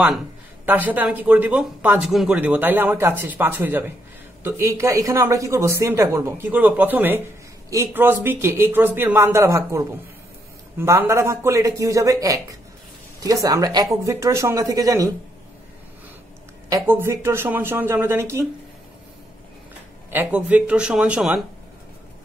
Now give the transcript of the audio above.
1, তার সাথে আমি কি করে দিব? 5 গুণ করে দিব, তাইলে আমার কাজ শেষ, 5 হয়ে যাবে। তো এখানে আমরা কি করব? সেমটা করব। কি করব? প্রথমে এ cross B K A cross B এর মান দ্বারা ভাগ করব। মান দ্বারা ভাগ করলে এটা কি হয়ে যাবে? 1। ঠিক আছে, আমরা একক ভেক্টরের সংজ্ঞা থেকে জানি একক ভেক্টর সমান সমান আমরা জানি কি, একক ভেক্টর সমান সমান